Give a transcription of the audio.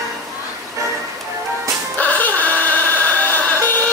(no speech)